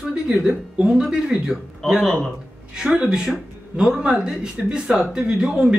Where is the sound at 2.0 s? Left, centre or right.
Centre.